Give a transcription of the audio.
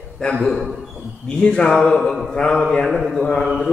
දැන් ගිහි ශ්‍රාවකයන් බුදුහාමුදුරුවෝ.